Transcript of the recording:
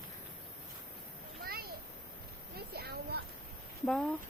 ไม่สิเอาบ่ บ่.